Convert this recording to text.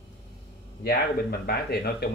Giá của bên mình bán thì nói chung.